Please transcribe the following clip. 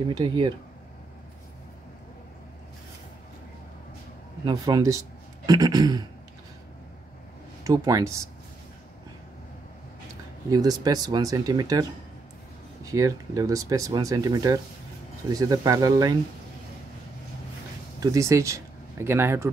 Here. Now from this 2 points, leave the space 1 centimeter. Here leave the space 1 centimeter. So this is the parallel line to this edge. Again I have to